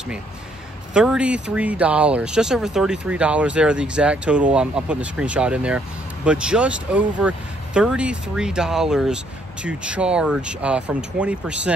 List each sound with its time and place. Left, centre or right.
0.9 s speech: centre